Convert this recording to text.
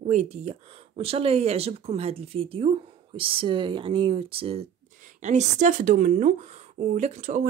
ويديه. وان شاء الله يعجبكم هذا الفيديو يعني استفدوا منه. ولا كنتوا أول.